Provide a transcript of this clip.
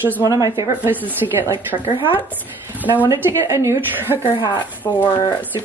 Which is one of my favorite places to get like trucker hats. And I wanted to get a new trucker hat for Super